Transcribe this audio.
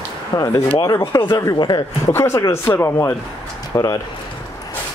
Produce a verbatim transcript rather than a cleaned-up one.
Huh, there's water bottles everywhere. Of course I'm gonna slip on one. Hold on.